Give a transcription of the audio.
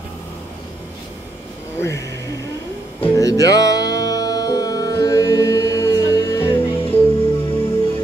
Enjoy!